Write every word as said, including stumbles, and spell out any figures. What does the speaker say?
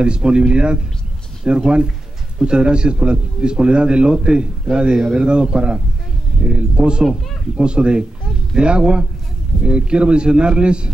Disponibilidad, señor Juan, muchas gracias por la disponibilidad del lote, ¿verdad?, de haber dado para el pozo, el pozo de, de agua. Eh, quiero mencionarles.